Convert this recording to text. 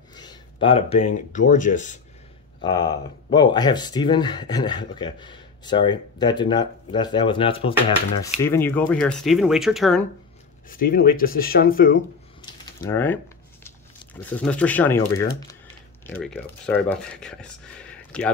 Bada bing, gorgeous. Whoa, I have Steven and okay, sorry, that was not supposed to happen there. Steven, you go over here. Steven, wait your turn. Steven, wait, this is Shunfu. All right. This is Mr. Shunny over here. There we go. Sorry about that, guys. Yeah, I